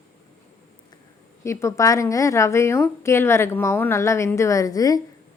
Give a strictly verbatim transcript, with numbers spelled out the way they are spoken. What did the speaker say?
இப்போ பாருங்கள், ரவையும் கேழ்வரகு மாவும் நல்லா வெந்து வருது.